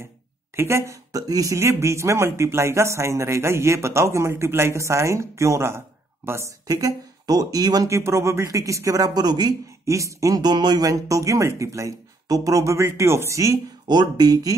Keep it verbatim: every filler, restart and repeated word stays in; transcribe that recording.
ठीक है, तो इसलिए बीच में मल्टीप्लाई का साइन रहेगा। ये बताओ कि मल्टीप्लाई का साइन क्यों रहा, बस। ठीक है, तो ई वन की प्रोबेबिलिटी किसके बराबर होगी, इस इन दोनों इवेंटों की मल्टीप्लाई, तो प्रोबेबिलिटी ऑफ सी और डी की।